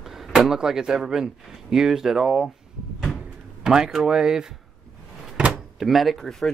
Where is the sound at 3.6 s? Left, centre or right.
Centre.